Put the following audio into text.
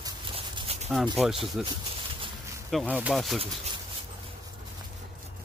Find places that don't have bicycles.